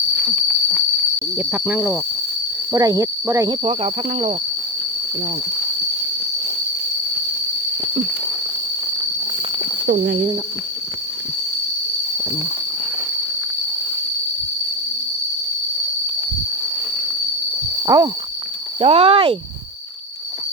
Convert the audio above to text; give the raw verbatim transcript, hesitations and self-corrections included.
เก็บผักนางหลอก บ่ได้เฮ็ดบ่ได้เฮ็ดพอก็เอาผักนางหลอก พี่น้อง ต้นใหญ่อยู่เนาะ เอา จอย